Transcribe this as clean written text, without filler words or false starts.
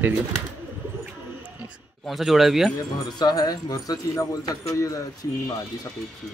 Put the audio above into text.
भैया कौन सा जोड़ा है भैया? ये भरसा है, भरसा चीना बोल सकते हो, ये चीनी मादी सफेद चीनी।